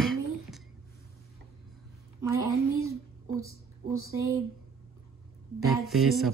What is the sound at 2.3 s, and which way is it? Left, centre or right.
A woman's voice, centre.